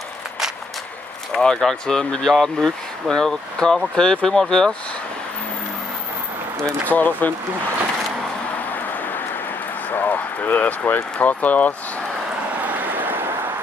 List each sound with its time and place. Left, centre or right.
1.3 s speech: centre
6.9 s speech: left
9.9 s speech: left
12.5 s vehicle: right